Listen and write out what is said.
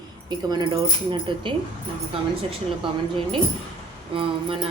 మీకు ఏమైనా డౌట్స్ ఉన్నట్టయితే నాకు కామెంట్ సెక్షన్లో కామెంట్ చేయండి. మన.